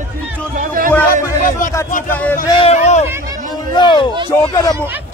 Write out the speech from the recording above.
Tukola enkyukakyuka ebeewo mulo. Kyogere mu.